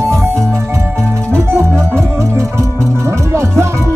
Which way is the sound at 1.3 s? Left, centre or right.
Right.